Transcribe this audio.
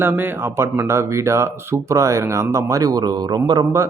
எல்லாமே அப்பார்ட்மெண்ட்டாக வீடாக சூப்பராக ஆயிருங்க. அந்த மாதிரி ஒரு ரொம்ப ரொம்ப.